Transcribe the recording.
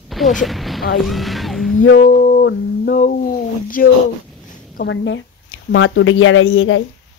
ඕ shit. අයියෝ නෝ යෝ. කමන්නේ මාත් උඩ ගියා වැඩි එකයි.